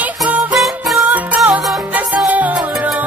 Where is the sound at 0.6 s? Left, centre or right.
Centre.